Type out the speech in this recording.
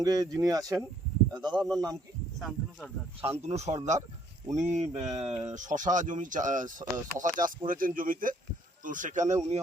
সঙ্গে যিনি আছেন, দাদা আপনার নাম কি? শান্তনু সর্দার। শান্তনু সর্দার। উনি শশা চাষ করেছেন জমিতে। তো সেখানে উনি